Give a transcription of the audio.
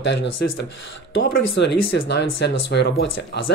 System, to profesjonalisty znają się na swojej robocie, a ze